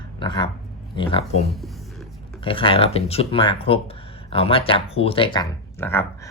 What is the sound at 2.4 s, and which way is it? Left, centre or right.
Speech, centre.